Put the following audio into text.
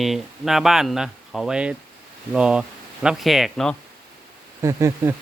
หน้าบ้านนะเขาไว้ รอรับแขกเนาะ